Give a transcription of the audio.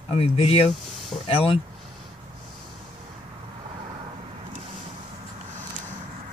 I mean video for Ellen.